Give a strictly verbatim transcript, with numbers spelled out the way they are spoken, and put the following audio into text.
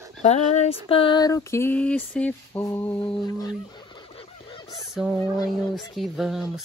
Paz para o que se foi, sonhos que vamos.